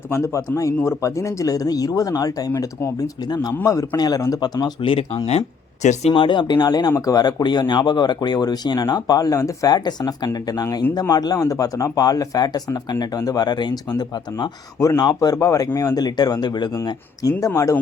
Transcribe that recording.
வந்து பார்த்தோம்னா இன்னும் ஒரு 15லேருந்து 20 நாள் டைம் எடுத்துக்கும் அப்படின்னு சொல்லி தான் நம்ம விற்பனையாளர் வந்து பார்த்தோம்னா சொல்லியிருக்காங்க. ஜெர்சி மாடு அப்படின்னாலே நமக்கு வரக்கூடிய ஞாபகம் வரக்கூடிய ஒரு விஷயம் என்னென்னா பாலில் வந்து fat SNF content தாங்க. இந்த மாடுலாம் வந்து பார்த்தோம்னா பாலில் fat SNF content வந்து வர ரேஞ்சுக்கு வந்து பார்த்தோம்னா ஒரு 40 ரூபாய் வரைக்குமே வந்து லிட்டர் வந்து விழுகுங்க. இந்த மாடு.